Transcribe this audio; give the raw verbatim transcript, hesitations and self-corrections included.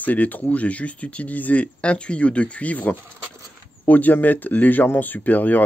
Les trous, j'ai juste utilisé un tuyau de cuivre au diamètre légèrement supérieur.